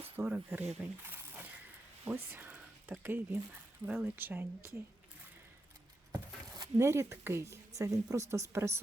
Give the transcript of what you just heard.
40 гривень. Ось такий він величенький. Не рідкий, це він просто.